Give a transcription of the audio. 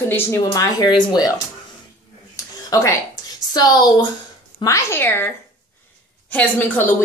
Conditioning with my hair as well. Okay, so my hair has been colored.